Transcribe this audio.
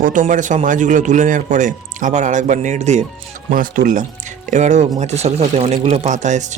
প্রথমবারে সব মাছগুলো তুলে নেওয়ার পরে আবার আরেকবার নেট দিয়ে মাছ তুললাম। এবারেও মাছের সাথে সাথে অনেকগুলো পাতা এসছে।